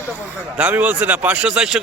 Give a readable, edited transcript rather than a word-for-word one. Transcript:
দামি বলছে না, 500-400।